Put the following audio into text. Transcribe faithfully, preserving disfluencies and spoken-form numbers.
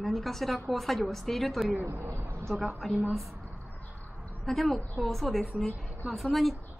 何かしらこう作業をしているということがあります。あ、でもこうそうですね、まあ、そんなに。